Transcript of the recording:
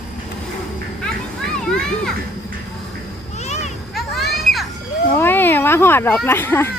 โอ้ย มาหอดดอกนะ